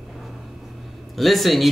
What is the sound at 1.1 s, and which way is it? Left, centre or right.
Speech, centre.